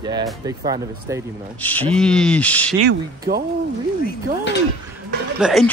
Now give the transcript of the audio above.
Yeah, big fan of the stadium though. Sheesh, here we go, here we go. Look,